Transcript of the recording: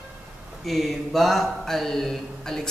Va al